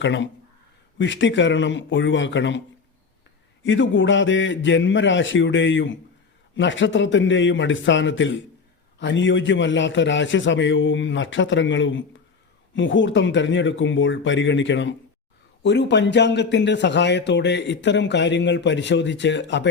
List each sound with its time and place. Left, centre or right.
0.0 s a man's voice: left
3.6 s a man's voice: left